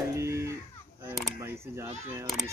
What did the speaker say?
भाई से जाते हैं और।